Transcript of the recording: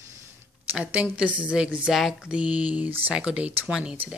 I think this is exactly cycle day 20 today.